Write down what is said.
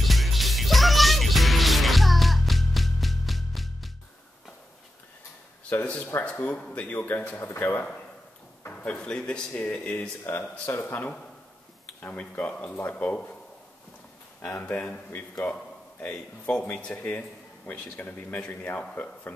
So this is practical that you're going to have a go at. Hopefully this here is a solar panel, and we've got a light bulb, and then we've got a voltmeter here which is going to be measuring the output from